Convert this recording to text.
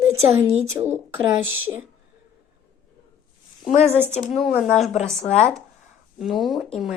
Натягніть краще. Ми застібнули наш браслет. Ну і ми.